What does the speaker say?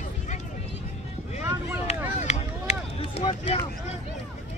Just one down.